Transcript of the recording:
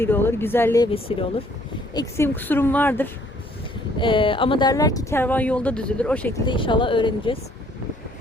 Olur, güzelliğe vesile olur. Eksiğim kusurum vardır. Ama derler ki kervan yolda düzülür. O şekilde inşallah öğreneceğiz.